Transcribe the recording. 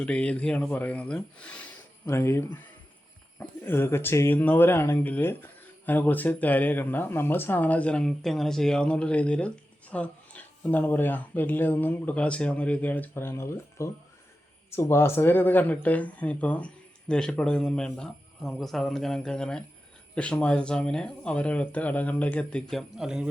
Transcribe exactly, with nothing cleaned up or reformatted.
രീതിയാണ് പറയുന്നത്. അല്ലെങ്കിൽ ഇതൊക്കെ ചെയ്യുന്നവരാണെങ്കിൽ അതിനെക്കുറിച്ച് കാര്യമാക്കണ്ട. നമ്മൾ സാധാരണ ജനങ്ങൾക്ക് എങ്ങനെ ചെയ്യാവുന്ന രീതിയിൽ, എന്താണ് പറയുക, വലിയ ഇതൊന്നും കൊടുക്കാതെ ചെയ്യാവുന്ന രീതിയാണ് പറയുന്നത്. അപ്പോൾ ഉപാസകരിത് കണ്ടിട്ട് ഇനിയിപ്പോൾ ദേഷ്യപ്പെടുകയൊന്നും വേണ്ട. നമുക്ക് സാധാരണ ജനങ്ങൾക്ക് എങ്ങനെ വിഷ്ണുമായ സ്വാമിനെ അവരെ അടുത്ത് ഇടങ്ങളിലേക്ക് എത്തിക്കാം, അല്ലെങ്കിൽ.